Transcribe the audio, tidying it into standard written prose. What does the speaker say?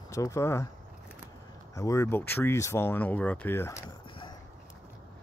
So far. I worry about trees falling over up here.